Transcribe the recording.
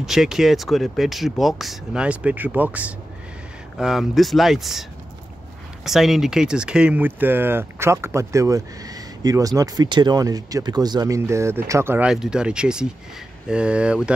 Check here, it's got a battery box, a nice battery box. This lights, sign indicators came with the truck, but it was not fitted on it because I mean the truck arrived without a chassis, without.